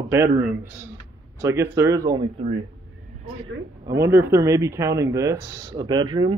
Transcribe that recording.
Bedrooms. So I guess there is only 3. Only 3? I wonder if they're maybe counting this a bedroom.